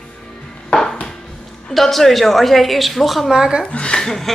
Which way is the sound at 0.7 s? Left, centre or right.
Centre.